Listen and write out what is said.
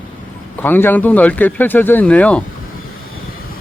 광장도 넓게 펼쳐져 있네요.